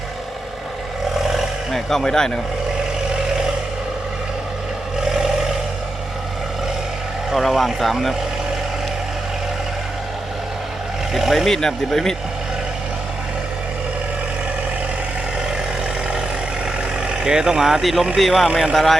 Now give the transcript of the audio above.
แม่ก็ไม่ได้นะครับ ก็ระวังสามนะครับ ติดใบมีดนะครับติดใบมีด แกต้องหาที่ล้มที่ว่าไม่อันตราย